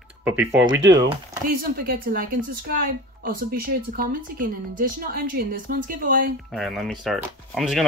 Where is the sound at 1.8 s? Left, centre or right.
Right.